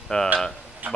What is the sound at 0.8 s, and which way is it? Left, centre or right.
Speech, right.